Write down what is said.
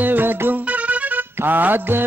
වැදුම් ආද.